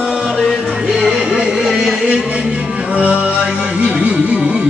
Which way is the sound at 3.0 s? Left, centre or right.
Right.